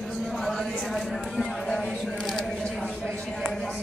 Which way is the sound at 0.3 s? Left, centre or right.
Centre.